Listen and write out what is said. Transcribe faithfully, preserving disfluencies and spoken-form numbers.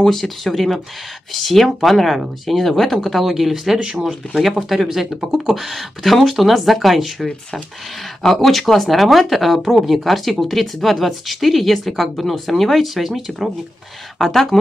Просит все время. Всем понравилось. Я не знаю, в этом каталоге или в следующем, может быть, но я повторю обязательно покупку, потому что у нас заканчивается. Очень классный аромат, пробник, артикул тридцать два двадцать четыре. Если как бы, ну, сомневаетесь, возьмите пробник. А так мы